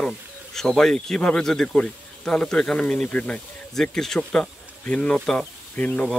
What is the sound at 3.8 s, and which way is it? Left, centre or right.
Speech, centre.